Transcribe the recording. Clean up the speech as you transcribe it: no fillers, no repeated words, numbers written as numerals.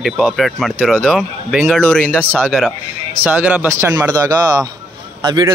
Depot operate ಮಾಡ್ತಿರೋದು ಬೆಂಗಳೂರಿಂದ ಸಾಗರ bus stand ಮಾಡಿದಾಗ ಆ ವಿಡಿಯೋ.